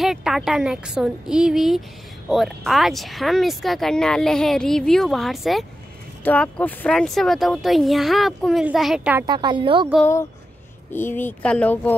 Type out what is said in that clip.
है Tata Nexon EV और आज हम इसका करने वाले हैं रिव्यू बाहर से। तो आपको फ्रंट से बताऊं तो यहाँ आपको मिलता है टाटा का लोगो, EV का लोगो।